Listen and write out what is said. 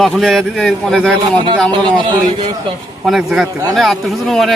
অনেক জায়গায় নামাজ পড়ি, আমরা নামাজ পড়ি অনেক জায়গাতে, অনেক আত্মীয় স্বজন অনেক।